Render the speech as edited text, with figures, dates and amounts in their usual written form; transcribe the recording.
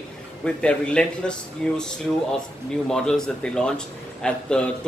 With their relentless new slew of new models that they launched at the